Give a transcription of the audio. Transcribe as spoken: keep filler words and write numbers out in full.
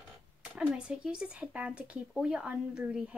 Anyway, so use this headband to keep all your unruly hair.